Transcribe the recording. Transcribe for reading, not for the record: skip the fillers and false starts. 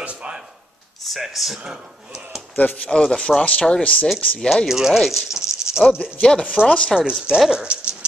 It was 5. 6. The Frostheart is 6? Yeah, you're right. Oh, yeah, the Frostheart is better.